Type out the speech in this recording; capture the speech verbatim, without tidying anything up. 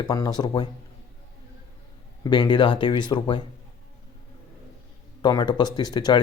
पन्नास रुपये, भेंडी दहा ते वीस रुपये, टोमॅटो पस्तीस ते चाळीस.